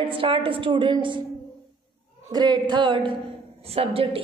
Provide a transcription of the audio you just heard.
Start students, grade 3rd, subject.